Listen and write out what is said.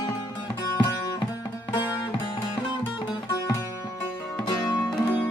(no speech)